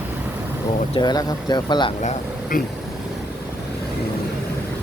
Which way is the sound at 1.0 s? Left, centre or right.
Left.